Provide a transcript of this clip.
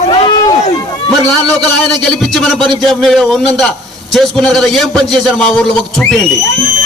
మరి నా లోకల్ ఆయన గెలిపించి మనం పని ఉన్నంత చేసుకున్నారు కదా, ఏం పని చేశారు మా ఊర్లో ఒక చూపించండి.